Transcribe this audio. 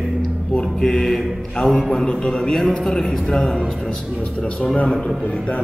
Porque aun cuando todavía no está registrada nuestra zona metropolitana,